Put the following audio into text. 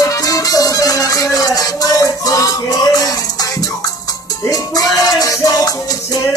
Cristo de la gloria, tú eres el que, y tú eres el que.